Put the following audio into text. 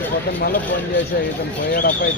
పొద్దున్న మళ్ళీ ఫోన్ చేసా, ఇతను పోయాడప్ప.